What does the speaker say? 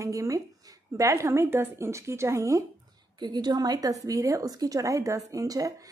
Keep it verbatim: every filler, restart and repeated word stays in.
लहंगे में बेल्ट हमें दस इंच की चाहिए, क्योंकि जो हमारी तस्वीर है उसकी चौड़ाई दस इंच है।